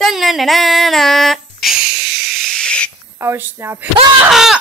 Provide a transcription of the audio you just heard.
Da-na-na-na-na. Oh snap. Ah!